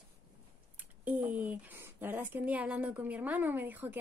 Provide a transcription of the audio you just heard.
Y la verdad es que un día hablando con mi hermano me dijo que